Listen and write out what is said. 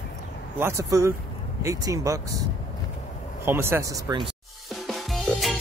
Lots of food, 18 bucks. Homosassa Springs.